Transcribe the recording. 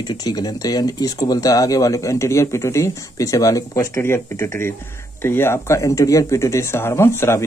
Pituitary gland. तो इसको बोलता है आगे वाले को एंटीरियर पिट्यूटरी, पीछे वाले को पोस्टीरियर पिट्यूटरी। तो ये आपका एंटीरियर पिट्यूटरी से हार्मोन स्रावित।